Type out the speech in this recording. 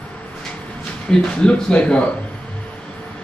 It looks like a